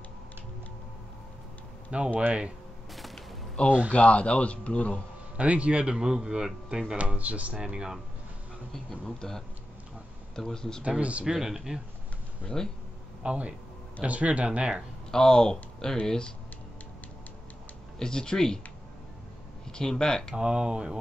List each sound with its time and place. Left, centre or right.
2.1 s speech: right
3.6 s speech: left
5.4 s speech: right
7.0 s speech: right
7.6 s speech: centre
9.0 s speech: centre
10.8 s speech: right
11.2 s speech: centre
12.6 s speech: centre
13.2 s speech: right
15.0 s speech: centre
17.9 s speech: centre
19.7 s speech: centre
20.3 s speech: centre